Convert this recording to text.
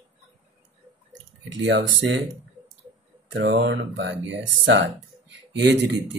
કેટલી આવશે? 3/7. એ જ રીતે.